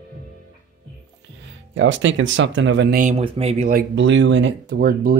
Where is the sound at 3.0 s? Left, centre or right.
Right.